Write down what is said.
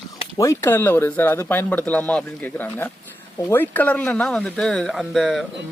White கலர்ல வருது sir, அது பயன்படுத்தலாமா அப்படின்னு கேட்குறாங்க. ஒயிட் கலர்லன்னா வந்துட்டு அந்த